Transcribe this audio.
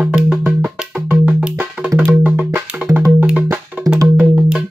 (no speech)